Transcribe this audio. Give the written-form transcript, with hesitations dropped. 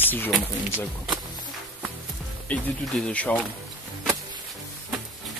Сыжьым къимызэгу. Ӏей дыдэу дезэшауэ.